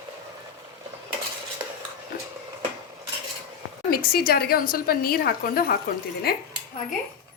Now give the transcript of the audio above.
Mixie ಜಾರಿಗೆ ಒಂದು ಸ್ವಲ್ಪ ನೀರು ಹಾಕ್ಕೊಂಡು ಹಾಕ್ಕೊತಿದ್ದೀನಿ. ಹಾಗೆ.